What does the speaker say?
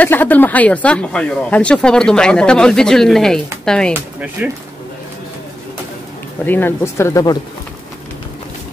لحد المحير صح؟ المحير آه. هنشوفها برضو معانا، تابعوا الفيديو للنهاية. تمام. ماشي. ورينا البوستر ده برضو.